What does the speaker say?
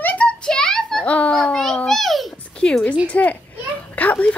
Little chair for baby. It's cute, isn't it? Yeah. I can't believe